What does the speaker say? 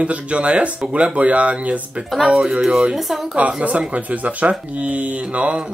Pamiętasz, gdzie ona jest? W ogóle, bo ja niezbyt. Ona oj, oj, oj. Na samym końcu. A, na samym końcu jest zawsze. I no.